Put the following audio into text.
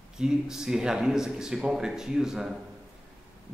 Que se realiza, que se concretiza.